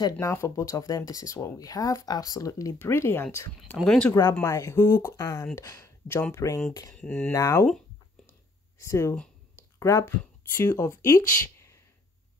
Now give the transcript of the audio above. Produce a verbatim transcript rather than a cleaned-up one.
Now for both of them, this is what we have. Absolutely brilliant. I'm going to grab my hook and jump ring now. So grab two of each.